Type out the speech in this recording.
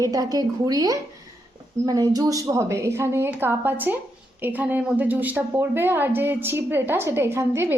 এটাকে ঘুরিয়ে মানে জুস হবে। এখানে কাপ আছে, এখানের মধ্যে জুসটা পড়বে, আর যে ছিবড়েটা সেটা এখান দিয়ে।